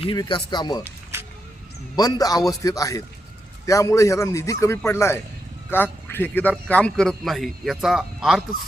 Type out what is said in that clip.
ही विकास कामं बंद अवस्थेत आहेत. त्यामुळे ह्याचा निधी कमी पडला आहे का ठेकेदार काम करत नाही याचा अर्थ.